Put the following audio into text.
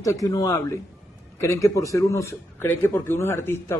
Que uno hable, creen que porque uno es artista.